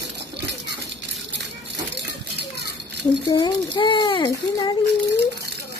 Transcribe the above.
萱萱，你看去哪里？